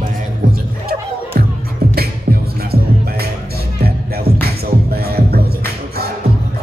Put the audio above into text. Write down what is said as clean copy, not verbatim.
Bad, was it? That was not so bad. That was not so bad, was it?